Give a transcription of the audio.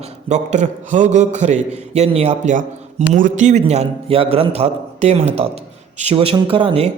Doctor ह. ग. खरे यांनी आपल्या मूर्तिविज्ञान या ग्रंथात ते म्हणतात, शिवशंकराने.